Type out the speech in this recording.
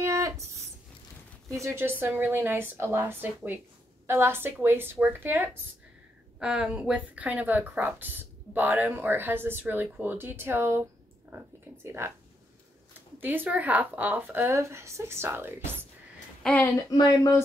Pants. These are just some really nice elastic waist work pants with kind of a cropped bottom, or it has this really cool detail. I don't know if you can see that. These were half off of $6. And my most